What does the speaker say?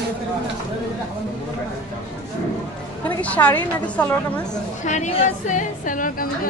এখানে কি শাড়ি নাকি সালোয়ার কামিজ? শাড়িও আছে, সালোয়ার কামিজও।